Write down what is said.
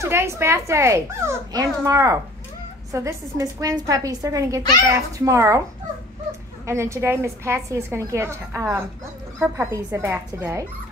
Today's bath day and tomorrow. So this is Miss Gwen's puppies. They're going to get their bath tomorrow. And then today Miss Patsy is going to get her puppies a bath today.